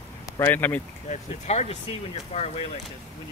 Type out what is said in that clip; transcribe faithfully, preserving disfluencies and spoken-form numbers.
Right? Let me. Yeah, it's, it's hard to see when you're far away like this. When